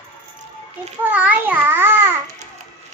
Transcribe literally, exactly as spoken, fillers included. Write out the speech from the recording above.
இப்போ ஆயா.